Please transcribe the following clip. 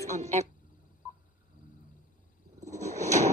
On.